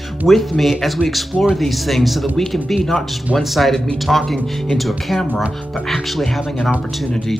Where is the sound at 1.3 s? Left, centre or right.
Right.